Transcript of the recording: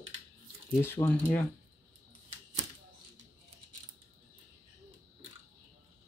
This one here.